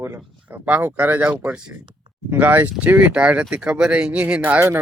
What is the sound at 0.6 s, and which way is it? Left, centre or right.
Speech, right.